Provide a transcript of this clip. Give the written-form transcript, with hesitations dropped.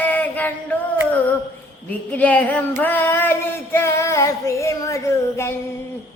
കണ്ടു വിഗ്രഹം പാലിച്ച ശ്രീമുരുകൻ.